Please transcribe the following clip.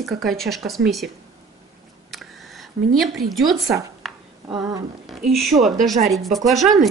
Какая чашка смеси. Мне придется еще дожарить баклажаны.